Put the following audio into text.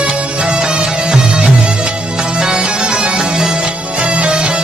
(no speech)